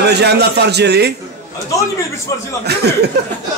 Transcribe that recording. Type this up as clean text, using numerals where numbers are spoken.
Powiedziałem na twardzieli. Ale to oni mieli być twardzielami, nie my!